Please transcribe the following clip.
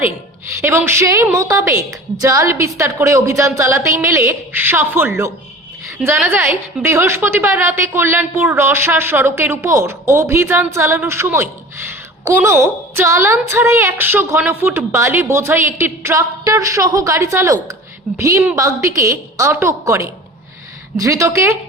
এবং সেই মোতাবেক জাল বিস্তার করে অভিযান চালাতেই মেলে সাফল্য। জানা যায়, বৃহস্পতিবার রাতে কল্যাণপুর রসা সড়কের উপর অভিযান চালানোর সময় কোনো চালান ছাড়াই 100 ঘনফুট বালি বোঝাই একটি ট্রাক্টর সহ গাড়ি চালক ভীম বাগদিকে আটক করে। ধৃতকে।